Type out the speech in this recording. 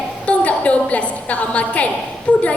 Tonggak 12 kita amalkan. Budaya.